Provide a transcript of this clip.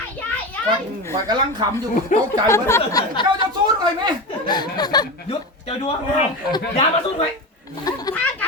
ข่อยกำลังขำอยู่ ตกใจเบิด เจ้าจะซูนข่อยไหม หยุด เจ้าอยู่ห่างๆ อย่ามาซูนข่อย ถ้ากั